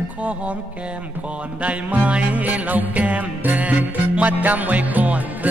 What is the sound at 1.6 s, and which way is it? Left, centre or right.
Music, right.